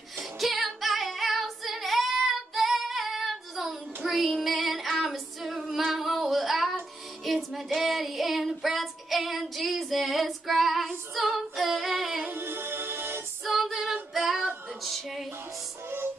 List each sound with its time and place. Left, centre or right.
0.2 s music: centre
5.9 s female singing: centre
7.2 s child singing: centre
11.2 s singing: centre
12.3 s music: right
13.4 s female singing: centre
14.8 s a sound: centre